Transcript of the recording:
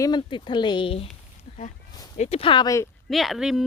นี่มันติดทะเลนะคะ เดี๋ยวจะพาไปเนี่ยริม